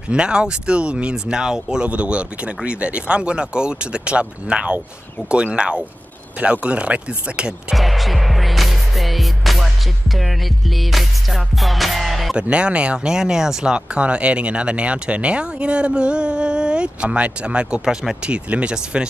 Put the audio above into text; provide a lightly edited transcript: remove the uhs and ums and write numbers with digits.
Now still means now all over the world. We can agree that if I'm gonna go to the club now, we're going now. We're going right this second. Touch it, bring it, pay it, watch it, turn it, leave it, stop, format it. But now, now, now, now's like kind of adding another noun to a noun, you know what I mean? I might go brush my teeth. Let me just finish.